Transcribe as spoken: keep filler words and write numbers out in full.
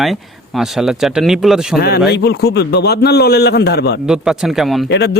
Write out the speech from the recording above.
মাশাআল্লাহ, চারটা নিপুল তো সুন্দর ভাই। হ্যাঁ নিপুল খুব বদনার ললের লাখান ধারবার। দুধ পাচ্ছেন কেমন? এটা।